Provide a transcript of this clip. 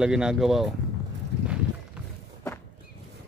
Ginagawa oh.